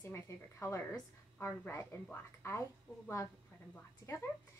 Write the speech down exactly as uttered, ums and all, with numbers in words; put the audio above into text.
My favorite colors are red and black. I love red and black together.